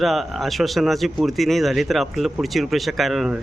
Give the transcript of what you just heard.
आश्वासनाची पूर्ती नाही झाली तर आपल्याला पुढची रूपरेषा काय राहणार आहे?